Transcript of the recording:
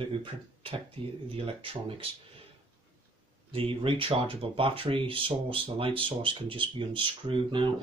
We protect the electronics. The rechargeable battery source, the light source, can just be unscrewed now.